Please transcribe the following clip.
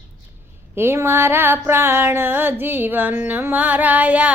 હે મારા પ્રાણ જીવન મારા.